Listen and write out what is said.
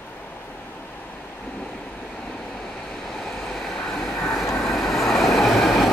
(no speech)